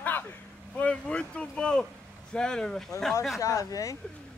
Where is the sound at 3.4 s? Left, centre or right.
Left.